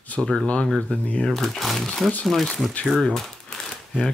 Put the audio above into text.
So they're longer than the average ones. That's a nice material. Yeah,